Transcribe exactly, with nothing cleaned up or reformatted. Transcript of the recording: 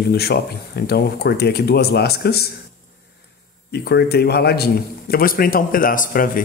No shopping. Então eu cortei aqui duas lascas e cortei o raladinho. Eu vou experimentar um pedaço pra ver.